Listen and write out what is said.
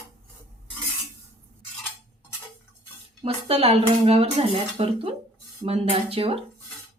मस्त लाल रंगावर झाल्यात परतून मंद आचेवर.